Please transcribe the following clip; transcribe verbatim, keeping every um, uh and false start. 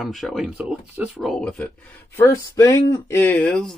I'm showing, so let's just roll with it. First thing is